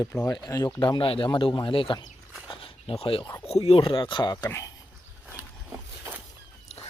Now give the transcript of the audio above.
รียบร้อยยกดำได้ เดี๋ยวมาดูหมายเลขกัน เดี๋ยวค่อยคุยราคากัน